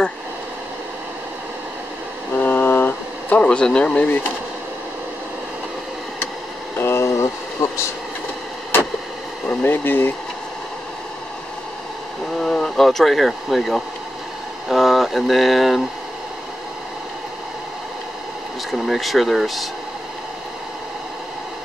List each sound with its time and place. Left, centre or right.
2.3 s a sound: left
3.4 s speech: centre
6.8 s a sound: left
9.5 s speech: left
12.4 s speech: centre
18.7 s speech: centre